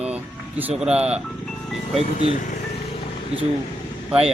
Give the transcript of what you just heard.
কৃষকরা এই ক্ষয়ক্ষতির কিছু পায়।